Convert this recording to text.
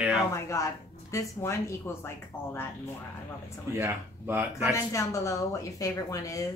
Oh my God. This one equals like all that and more. I love it so much. Yeah, but comment down below what your favorite one is.